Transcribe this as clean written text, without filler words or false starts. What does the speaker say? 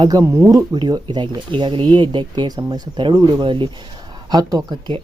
ಭಾಗ 3 ವಿಡಿಯೋ ಇದಾಗಿದೆ. ಈಗಾಗಲೇ ಈ ಅಧ್ಯಾಯಕ್ಕೆ ಸಂಬಂಧಿಸಿದ ಎರಡು ವಿಡಿಯೋಗಳಲ್ಲಿ 10 ಅಂಕಕ್ಕೆ.